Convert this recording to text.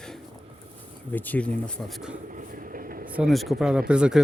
Вечірній на Славську. Сонечко, правда, призакрило.